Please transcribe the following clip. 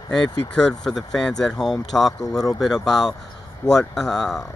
And if you could, for the fans at home, talk a little bit about what